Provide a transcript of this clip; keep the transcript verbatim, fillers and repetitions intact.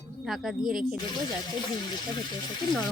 ঢাকা দিয়ে রেখে দেবো, যাতে ভেন্ডিটা ভেতর থেকে নরম।